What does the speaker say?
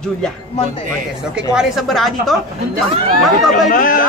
Julia Montes. Okay, kuha rin sa baraha dito. Ma'am, ikaw ba?